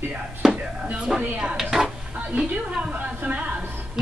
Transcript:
The abs, yeah. Known for the abs. You do have some abs.